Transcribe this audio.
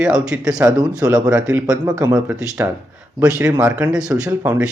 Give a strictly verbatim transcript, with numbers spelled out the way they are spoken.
औचित्य साधून सोलापुरातील पद्मकमळ प्रतिष्ठान व श्री मार्कंडे सोशल फाउंडेशन.